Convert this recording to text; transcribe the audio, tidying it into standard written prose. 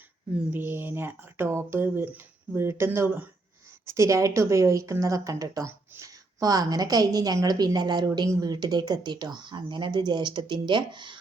പിന്നെ ടോപ്പ് വീട്ടിൽ നിന്ന് സ്ഥിരമായിട്ട് ഉപയോഗിക്കുന്നതൊക്കെ ഉണ്ട് കേട്ടോ. അപ്പോൾ അങ്ങനെ കഴിഞ്ഞ് ഞങ്ങൾ പിന്നെ എല്ലാവരും കൂടിയും വീട്ടിലേക്ക് എത്തിട്ടോ. അങ്ങനെ അത് ജ്യേഷ്ഠത്തിന്റെ.